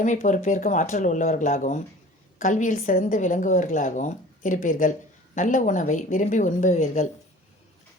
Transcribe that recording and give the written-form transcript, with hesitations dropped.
பொறுப்பேற்கும் ஆற்றல் உள்ளவர்களாகவும் கல்வியில் சிறந்து விளங்குபவர்களாகவும் இருப்பீர்கள். நல்ல உணவை விரும்பி உண்பவர்கள்.